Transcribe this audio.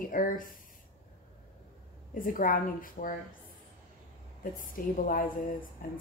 The earth is a grounding force that stabilizes and